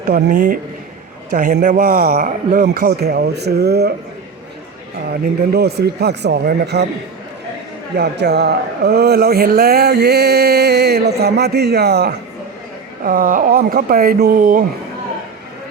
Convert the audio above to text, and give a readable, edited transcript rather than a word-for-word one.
ตอนนี้ จะเห็นได้ว่าเริ่มเข้าแถวซื้อNintendo Switch ภาค 2 แล้วนะครับ อยากจะ เออ เราเห็นแล้ว เย้ เราสามารถที่จะ อ้อมเข้าไปดู